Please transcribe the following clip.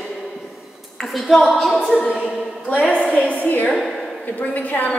If we go into the glass case here, you bring the camera.